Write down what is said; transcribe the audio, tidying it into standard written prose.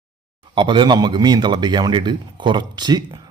അപ്പോൾ അതേ നമുക്ക് മീൻ തിളപ്പിക്കാൻ വേണ്ടിയിട്ട് കുറച്ച്